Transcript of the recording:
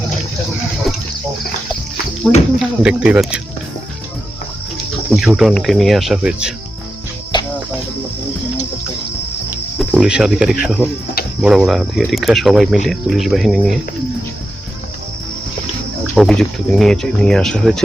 দেখতেই পাচ্ছেন ঝুটনকে নিয়ে আসা হয়েছে। পুলিশ আধিকারিক সহ বড় বড় আধিকারিকরা সবাই মিলে পুলিশ বাহিনী নিয়ে অভিযুক্তকে নিয়ে আসা হয়েছে।